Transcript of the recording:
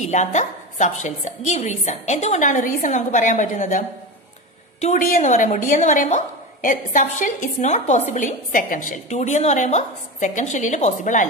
ഇല്ലാത്ത subshells. Give reason. എന്തുകൊണ്ടാണ് reason നമുക്ക് പറയാൻ പറ്റുന്നത്? 2d എന്ന് പറയുമ്പോൾ, ഡി എന്ന് പറയുമ്പോൾ subshell is not possible in second shell. 2d എന്ന് പറയുമ്പോൾ സെക്കൻഡ് ഷെല്ലിൽ പോസിബിൾ അല്ല.